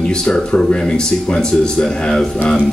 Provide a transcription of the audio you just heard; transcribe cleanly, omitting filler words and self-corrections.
You start programming sequences that have